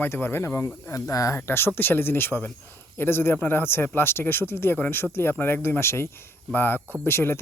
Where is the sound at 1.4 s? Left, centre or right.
Left.